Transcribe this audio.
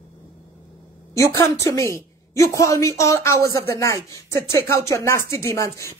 You come to me. You call me all hours of the night to take out your nasty demons.